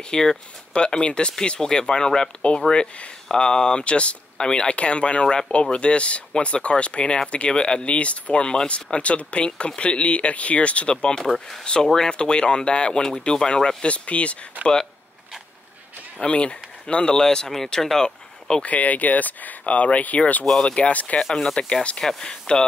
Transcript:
Here, but I mean, this piece will get vinyl wrapped over it. I mean, I can vinyl wrap over this once the car is painted. I have to give it at least 4 months until the paint completely adheres to the bumper. So we're gonna have to wait on that when we do vinyl wrap this piece. But I mean, nonetheless, I mean, it turned out okay, I guess. Right here as well, the gas cap, I'm not the gas cap, the